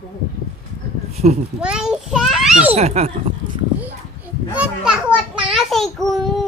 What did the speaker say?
ไม่ใช่ ก็จะหดน้ำใส่กู